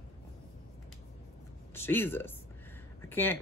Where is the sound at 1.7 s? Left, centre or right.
Centre.